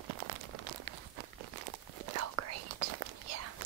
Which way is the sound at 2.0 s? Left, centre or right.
Right.